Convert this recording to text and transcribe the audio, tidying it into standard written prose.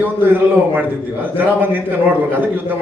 ಒಂದು ಇದ್ರಲ್ಲೂ ಮಾಡ್ತಿರ್ತೀವಿ. ಅದು ಜನ ಬಂದು ನಿಂತ್ಕೊಂಡು ನೋಡ್ಬೇಕು, ಅದಕ್ಕೆ ಯುದ್ಧ.